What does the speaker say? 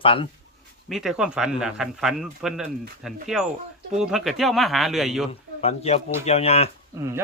ฝัน มีแต่ความฝันล่ะคันฝันเพิ่นนั่นคันเที่ยวปู่เพิ่นก็เที่ยวมาหาเรื่อยอยู่ ฝันเกี่ยวปูเกี่ยวยา อืม